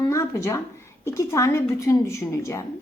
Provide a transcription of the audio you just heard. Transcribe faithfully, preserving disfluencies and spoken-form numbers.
Ne yapacağım? İki tane bütün düşüneceğim.